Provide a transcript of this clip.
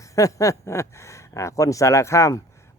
คนสารคาม